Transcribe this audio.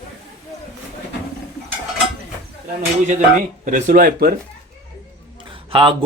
मित्रांनो, बघू शकता तुम्ही रसल वायपर हा.